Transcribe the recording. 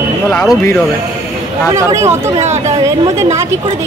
নাহলে আরও ভিড় হবে। আর তারপর অত এর মধ্যে না ঠিক করে।